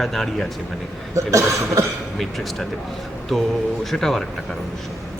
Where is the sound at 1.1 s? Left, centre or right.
Right.